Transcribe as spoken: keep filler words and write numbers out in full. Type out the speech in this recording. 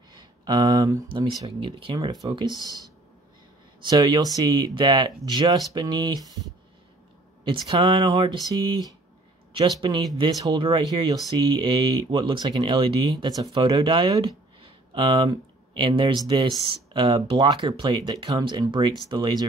Um, let me see if I can get the camera to focus. So you'll see that just beneath, it's kinda hard to see, just beneath this holder right here, you'll see a what looks like an L E D. That's a photodiode. Um, and there's this, uh, blocker plate that comes and breaks the laser.